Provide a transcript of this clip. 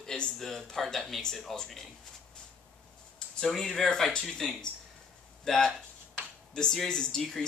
Is the part that makes it alternating. So we need to verify two things: that the series is decreasing.